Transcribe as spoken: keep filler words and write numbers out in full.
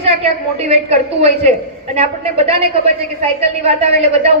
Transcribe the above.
ક્યાંક મોટિવેટ કરતું હોય છે અને આપણને બધાને ખબર છે કે સાયકલની વાત આવે એટલે બધા.